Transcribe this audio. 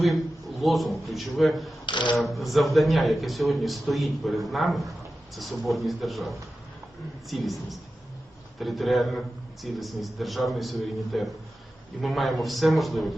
Лозунг, ключове завдання, яке сьогодні стоїть перед нами, це соборність держави, цілісність, територіальна цілісність, державний суверенітет. І ми маємо все можливе.